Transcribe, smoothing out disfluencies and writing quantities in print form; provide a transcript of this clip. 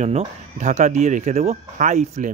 জন্য ঢাকা দিয়ে রেখে দেবো হাই ফ্লেম।